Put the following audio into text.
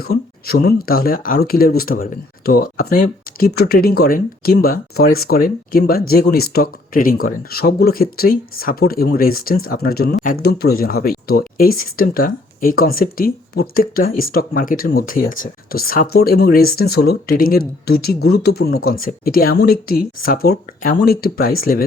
দেখুন, শুনুন, তাহলে আরও ক্লিয়ার বুঝতে পারবেন। তো আপনি ক্রিপ্টো ট্রেডিং করেন কিংবা ফরেক্স করেন কিংবা যে কোনো স্টক ট্রেডিং করেন, সবগুলো ক্ষেত্রেই সাপোর্ট এবং রেজিস্ট্যান্স আপনার জন্য একদম প্রয়োজন হবেই। তো এই সিস্টেমটা, এই কনসেপ্টটি প্রত্যেকটা স্টক মার্কেটের মধ্যেই আছে। তো সাপোর্ট এবং রেজিস্ট্যান্স হলো ট্রেডিংয়ের দুটি গুরুত্বপূর্ণ কনসেপ্ট। এটি এমন একটি সাপোর্ট, এমন একটি প্রাইস লেভেল।